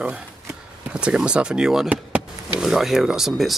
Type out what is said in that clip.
I had to get myself a new one. What we got here, we've got some bits.